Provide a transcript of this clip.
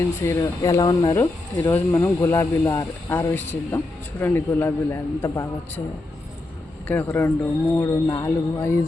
ఎలా ఉన్నారు? ఈరోజు మనం గులాబీలు హార్వెస్ట్ చేద్దాం. చూడండి గులాబీలు ఎంత బాగా వచ్చాయో. ఇక్కడ ఒక 2, 3, 4, 5.